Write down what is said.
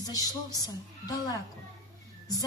Зайшло все далеко.